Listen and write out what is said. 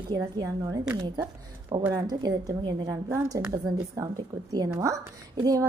කියලා කියන්න ඕනේ. ඉතින් ඒක ඔයගොල්ලන්ට ගෙදරටම ගෙන්න ගන්න පුළුවන් 10% ඩිස්කවුන්ට් එකකුත් තියෙනවා. ඉතින් ඒ.